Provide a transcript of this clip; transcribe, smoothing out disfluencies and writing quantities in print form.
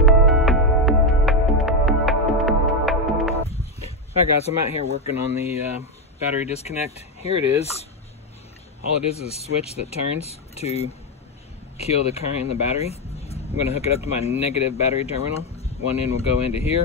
Alright guys, I'm out here working on the battery disconnect. Here it is. All it is is a switch that turns to kill the current in the battery. I'm going to hook it up to my negative battery terminal. One end will go into here.